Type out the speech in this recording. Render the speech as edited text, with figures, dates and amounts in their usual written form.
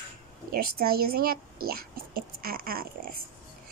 You're still using it? Yeah, I like this.